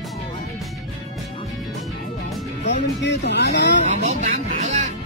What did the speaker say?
Bên bên kia thở đó. Còn 48 thở á.